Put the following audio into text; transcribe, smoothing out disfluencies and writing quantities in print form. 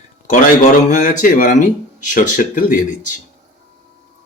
কড়াই গরম হয়ে গেছে, এবার আমি সর্ষের তেল দিয়ে দিচ্ছি।